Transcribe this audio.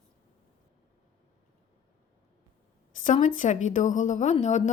Саме ця відеоголова неодноразово.